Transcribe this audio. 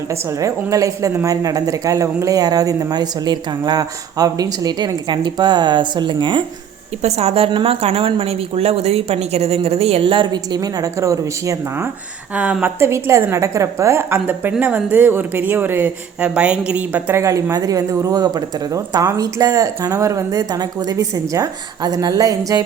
சொல்கிறேன். உங்கள் லைஃப்பில் இந்த மாதிரி நடந்திருக்கா, இல்லை உங்களே யாராவது இந்த மாதிரி சொல்லியிருக்காங்களா அப்படின்னு சொல்லிட்டு எனக்கு கண்டிப்பாக சொல்லுங்கள். இப்போ சாதாரணமாக கணவன் மனைவிக்குள்ளே உதவி பண்ணிக்கிறதுங்கிறது எல்லார் வீட்லேயுமே நடக்கிற ஒரு விஷயந்தான். மற்ற வீட்டில் அது நடக்கிறப்ப அந்த பெண்ணை வந்து ஒரு பெரிய ஒரு பயங்கிரி பத்திரகாளி மாதிரி வந்து உருவகப்படுத்துகிறதும், தான் வீட்டில் கணவர் வந்து தனக்கு உதவி செஞ்சால் அதை நல்லா என்ஜாய்.